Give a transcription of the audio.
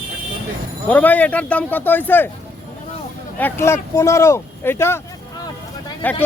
বড় ভাই, এটার দাম কত হয়েছে? 1,15,000। এটা?